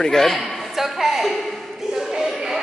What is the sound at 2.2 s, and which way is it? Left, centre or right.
Music, centre.